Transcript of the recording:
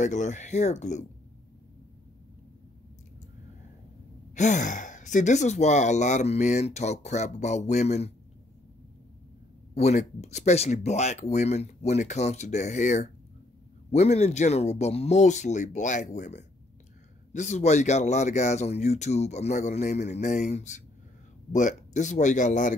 Regular hair glue. See, this is why a lot of men talk crap about women, especially black women, when it comes to their hair. Women in general, but mostly black women. This is why you got a lot of guys on YouTube. I'm not going to name any names, but this is why you got a lot of